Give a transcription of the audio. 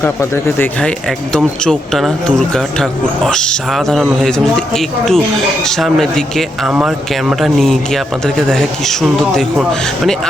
আপনাদেরকে দেখাই একদম চোখ টানা দুর্গা ঠাকুর, অসাধারণ হয়েছে। আমি যদি একটু সামনের দিকে আমার ক্যামেরাটা নিয়ে গিয়ে আপনাদেরকে দেখাই কি সুন্দর দেখুন, মানে।